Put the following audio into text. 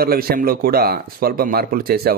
విషయంలో కూడా స్వల్ప మార్పులు చేసే.